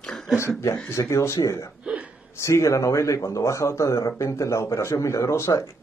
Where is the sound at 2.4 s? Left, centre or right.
Left.